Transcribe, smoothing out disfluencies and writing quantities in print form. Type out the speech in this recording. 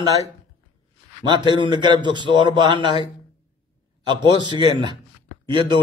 Baahannahay maanta inuuna garab joogsado waan u baahannahay aqoonsigeenna iyo.